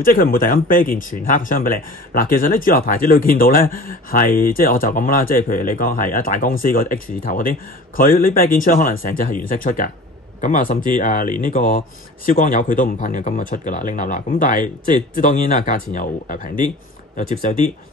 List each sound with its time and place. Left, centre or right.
0.0 s speech: left